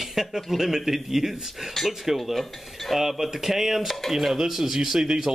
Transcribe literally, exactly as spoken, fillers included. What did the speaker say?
Of limited use. Looks cool though. Uh, but the cans, you know, this is, you see these a